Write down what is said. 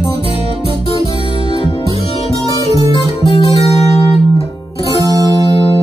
(no speech)